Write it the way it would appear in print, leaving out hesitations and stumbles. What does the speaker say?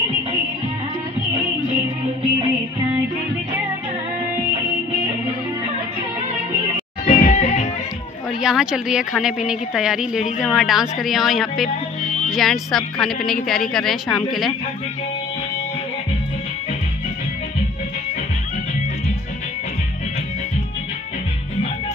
और यहाँ चल रही है खाने पीने की तैयारी, लेडीज़ वहाँ डांस कर रही हैं और यहाँ पे जेंट्स सब खाने पीने की तैयारी कर रहे हैं शाम के लिए।